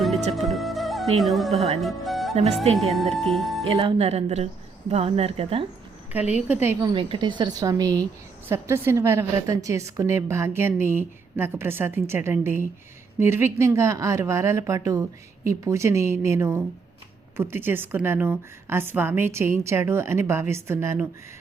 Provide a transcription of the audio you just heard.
గుండె చప్పుడు. నేను భవాని. నమస్తే అండి అందరికీ. ఎలా ఉన్నారు అందరూ? బాగున్నారు కదా? కలియుగ దైవం వెంకటేశ్వర స్వామి సప్త శనివార వ్రతం చేసుకునే భాగ్యాన్ని నాకు ప్రసాదించాడండి. నిర్విఘ్నంగా 6 వారాల పాటు ఈ పూజని నేను పూర్తి చేసుకున్నాను. ఆ స్వామి చేయించాడు అని భావిస్తున్నాను.